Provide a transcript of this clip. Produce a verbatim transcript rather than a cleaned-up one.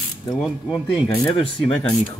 The one, one thing, I never see mechanic.